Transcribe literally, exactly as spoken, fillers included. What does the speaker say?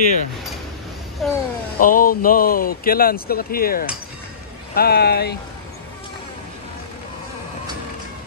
Here. Oh no, Kelans, look at here. Hi.